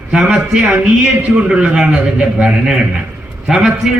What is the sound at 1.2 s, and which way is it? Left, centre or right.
A man's voice, centre.